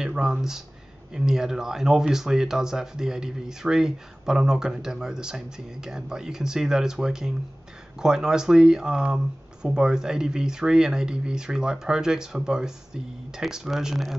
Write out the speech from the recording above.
It runs in the editor, and obviously it does that for the ADV3, but I'm not going to demo the same thing again. But you can see that it's working quite nicely for both ADV3 and ADV3 Lite projects, for both the text version and